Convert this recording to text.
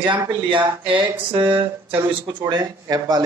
Example लिया x, चलो इसको छोड़ें, एफ वाले।